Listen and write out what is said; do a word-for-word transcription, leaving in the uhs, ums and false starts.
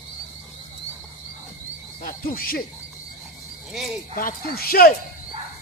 Pa touche. Pa touche.